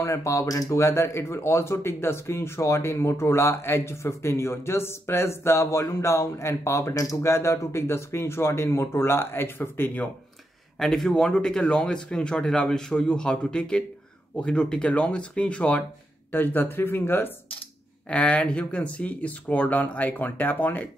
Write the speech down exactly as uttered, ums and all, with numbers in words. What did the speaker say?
And power button together, it will also take the screenshot in Motorola Edge fifty Neo. Just press the volume down and power button together to take the screenshot in Motorola Edge fifty Neo. And if you want to take a long screenshot, here I will show you how to take it. Okay, to take a long screenshot, touch the three fingers and you can see scroll down icon, tap on it.